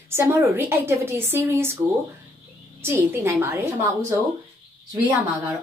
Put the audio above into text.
ဆရာမတို့ reactivity series ကိုကြည့်ရင်သိနိုင်ပါတယ်။ပထမဦးဆုံးရွေးရမှာကတော့